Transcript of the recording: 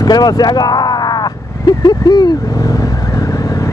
Inscreva-se agora!